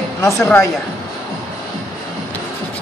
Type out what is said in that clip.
No se raya.